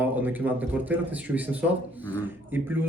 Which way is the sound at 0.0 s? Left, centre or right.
Centre.